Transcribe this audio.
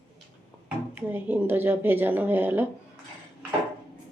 ইন্দ্রজব ভেজানো হয়ে গেল।